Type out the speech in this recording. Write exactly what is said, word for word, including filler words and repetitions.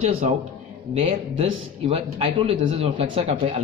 Out where this your, I told you this is your flexor carpi.